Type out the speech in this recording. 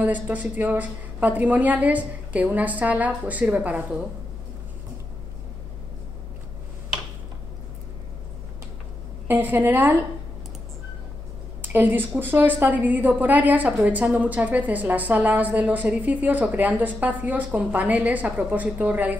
De estos sitios patrimoniales, que una sala pues sirve para todo. En general, el discurso está dividido por áreas, aprovechando muchas veces las salas de los edificios o creando espacios con paneles a propósito realizados.